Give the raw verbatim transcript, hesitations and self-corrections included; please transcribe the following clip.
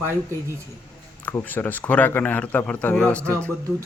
Five KG છે. ખૂબ સરસ. ખોરાક અને હરતા ફરતા વ્યવસ્થિત? ખોરાક, હા, બધું.